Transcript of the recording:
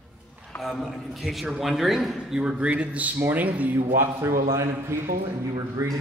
In case you're wondering, you were greeted this morning. You walked through a line of people and you were greeted.